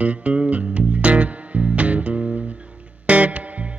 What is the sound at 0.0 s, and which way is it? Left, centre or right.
Music, right.